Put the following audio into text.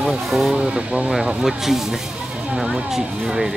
Cô tập con này họ mua chị này, mua chị về.